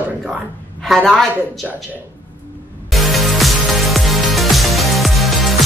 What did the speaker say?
Gone had I been judging.